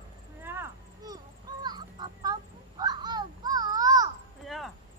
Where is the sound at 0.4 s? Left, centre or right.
Centre.